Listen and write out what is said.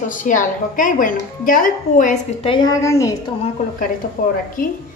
Sociales, ¿ok? Bueno, ya después que ustedes hagan esto, vamos a colocar esto por aquí.